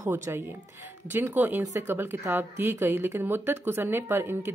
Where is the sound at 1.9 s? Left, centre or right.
Right.